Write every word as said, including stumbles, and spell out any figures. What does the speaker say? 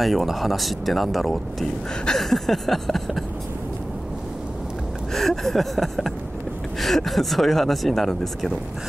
いような話ってなんだろうっていうそういう話になるんですけど。